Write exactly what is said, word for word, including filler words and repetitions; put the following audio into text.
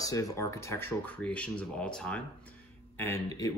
Architectural creations of all time, and it